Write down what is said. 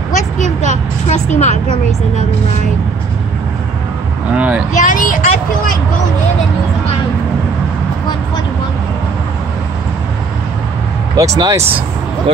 Let's give the trusty Montgomerys another ride. All right. Daddy, I feel like going in and using my 121. Looks nice.